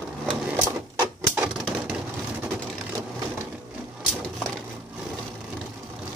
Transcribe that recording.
(no speech)